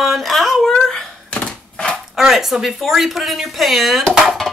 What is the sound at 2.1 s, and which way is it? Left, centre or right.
Speech, centre.